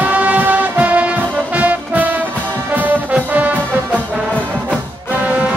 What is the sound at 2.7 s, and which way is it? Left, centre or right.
Brass instrument, right.